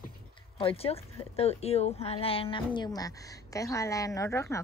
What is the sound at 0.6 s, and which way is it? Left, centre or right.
Speech, left.